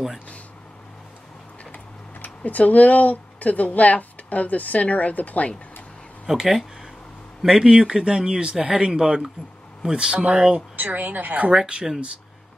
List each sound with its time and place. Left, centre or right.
2.2 s speech: left
6.2 s speech: centre
8.0 s speech: right
10.8 s a woman's voice: right
11.5 s speech: right